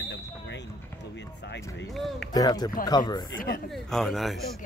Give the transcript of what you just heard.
The rain blew in sideways. They have to cover it. Oh, nice.